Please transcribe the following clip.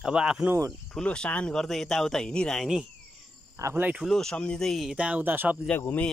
अब आफ्नो ठुलो सान गर्दै यताउता हिँडिरहेँ नि, आफूलाई ठुलो सम्झिँदै यताउता सबतिर घुमेँ।